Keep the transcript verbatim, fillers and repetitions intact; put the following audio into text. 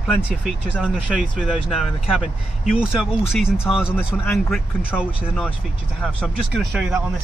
Plenty of features, and I'm gonna show you through those now in the cabin. You also have all-season tyres on this one and grip control, which is a nice feature to have. So I'm just gonna show you that on this.